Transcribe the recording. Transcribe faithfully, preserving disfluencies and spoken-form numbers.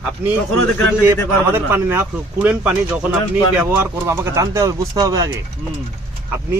আপনি কখনো গ্যারান্টি দিতে পারবেন না। আমাদের পানি না, কুলেন পানি যখন আপনি কুলেন পানি। ব্যবহার করবেন, আমাকে জানতে হবে, বুঝতে হবে আগে। হুম। আপনি।